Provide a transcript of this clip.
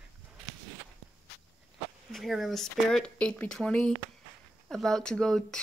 Here we have a Spirit 8B20 about to go.